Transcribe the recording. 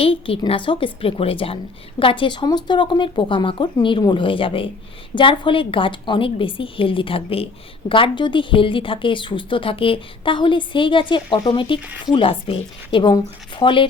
এই কীটনাশক স্প্রে করে যান, গাছে সমস্ত রকমের পোকামাকড় নির্মূল হয়ে যাবে, যার ফলে গাছ অনেক বেশি হেলদি থাকবে। গাছ যদি হেলদি থাকে, সুস্থ থাকে, তাহলে সেই গাছে অটোমেটিক ফুল আসবে এবং ফলের।